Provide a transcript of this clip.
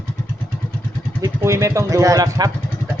พี่ปุ้ยไม่ต้องดูแล้วครับ